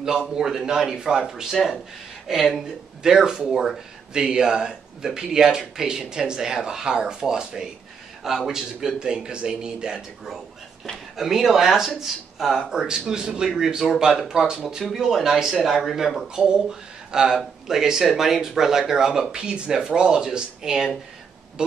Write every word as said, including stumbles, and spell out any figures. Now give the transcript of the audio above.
Not more than ninety-five percent, and therefore the, uh, the pediatric patient tends to have a higher phosphate, uh, which is a good thing because they need that to grow with. Amino acids uh, are exclusively reabsorbed by the proximal tubule, and I said I remember coal. Uh, like I said, my name is Brent Lechner. I'm a peds nephrologist, and